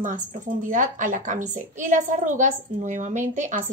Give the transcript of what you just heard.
más profundidad a la camiseta. Y las arrugas nuevamente hacen